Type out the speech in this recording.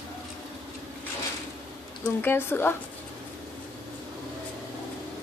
Dùng keo sữa.